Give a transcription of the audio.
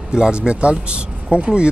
Pilares metálicos concluídos.